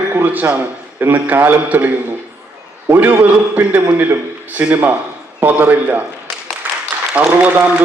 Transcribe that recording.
കുറിച്ചാണ് എന്ന് കാലം തെളിയുന്നു. ഒരു വെറുപ്പിന്റെ മുന്നിലും സിനിമ പതറില്ല. 60-ാം.